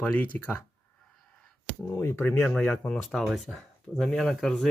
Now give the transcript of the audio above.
Політика. Ну і примерно як воно ставиться. Заміна корзини.